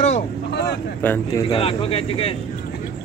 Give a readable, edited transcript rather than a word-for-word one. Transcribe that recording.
35,000।